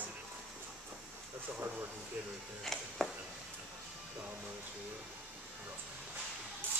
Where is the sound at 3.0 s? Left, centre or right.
Centre.